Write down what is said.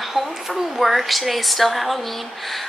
Home from work. Today is still Halloween.